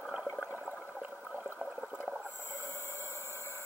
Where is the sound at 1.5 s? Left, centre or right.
Centre.